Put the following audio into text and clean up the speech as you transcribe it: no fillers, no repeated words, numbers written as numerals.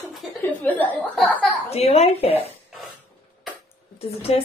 Do you like it? Does it taste